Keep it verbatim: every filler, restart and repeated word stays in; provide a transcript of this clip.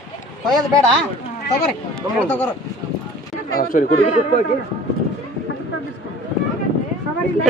ಕೊಯ್ಯೋದು ಬೇಡ, ತಗೋರಿ ತಗೋರಿ. ಸರಿ ಕೊಡಿ.